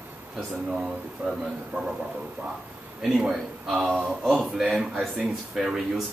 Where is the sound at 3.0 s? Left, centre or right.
Centre.